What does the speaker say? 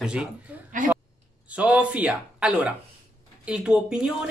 Così. Sofia, allora, il tuo opinione?